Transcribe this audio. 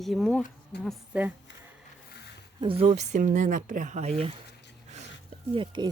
Їмо, нас це зовсім не напрягає. Який